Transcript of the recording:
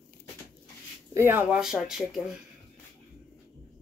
We're gonna wash our chicken.